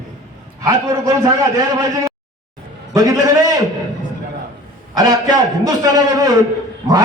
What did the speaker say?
हात वर करून सांगा, द्यायला पाहिजे का? बघितलं का नाही? अरे, अख्ख्या हिंदुस्थानामधून.